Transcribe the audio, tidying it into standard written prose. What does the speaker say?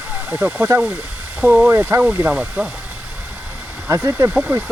그래서 코에 자국이 남았어. 안 쓸 땐 벗고 있어.